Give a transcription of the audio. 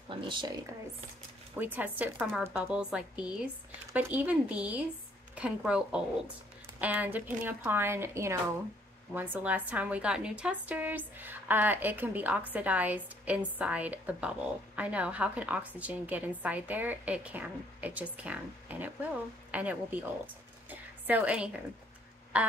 Let me show you guys. We test it from our bubbles like these, but even these can grow old. And depending upon, you know, when's the last time we got new testers, it can be oxidized inside the bubble. I know, how can oxygen get inside there? It can, it just can, and it will be old. So anywho,